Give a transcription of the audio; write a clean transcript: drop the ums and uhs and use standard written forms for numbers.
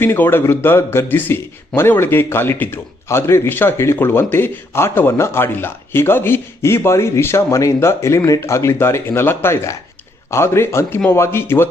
ಗೌಡ ವಿರುದ್ಧ ಗರ್ಜಿಸಿ ಮನೆಯೊಳಗೆ ಕಾಲಿಟ್ಟಿದ್ರು. ಆದರೆ ರಿಷಾ ಹೇಳಿಕೊಳ್ಳುವಂತೆ ಆಟವನ್ನ ಆಡಿಲ್ಲ. ಹೀಗಾಗಿ ಈ ಬಾರಿ ರಿಷಾ ಮನೆಯಿಂದ ಎಲಿಮಿನೇಟ್ ಆಗಲಿದ್ದಾರೆ ಎನ್ನಲಾಗ್ತಾ ಇದೆ. ಆದರೆ ಅಂತಿಮವಾಗಿ ಇವತ್ತು.